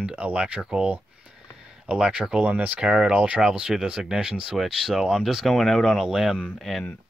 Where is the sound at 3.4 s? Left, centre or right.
Centre.